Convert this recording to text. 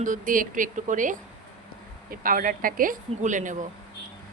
দুধ দিয়ে একটু একটু করে এই পাউডারটাকে গুলে নেব।